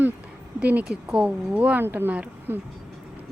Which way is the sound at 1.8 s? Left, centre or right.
Right.